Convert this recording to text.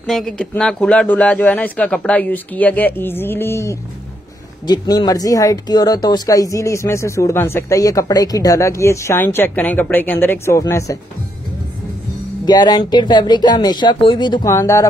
हैं कि कितना खुला डुला जो है ना इसका कपड़ा यूज किया गया। इजीली जितनी मर्जी हाइट की औरत तो उसका इजीली इसमें से सूट बन सकता है। ये कपड़े की ढलक, ये शाइन चेक करें, कपड़े के अंदर एक सॉफ्टनेस है। गारंटीड फैब्रिक है। हमेशा कोई भी दुकानदार।